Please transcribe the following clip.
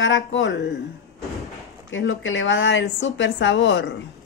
Caracol, que es lo que le va a dar el super sabor.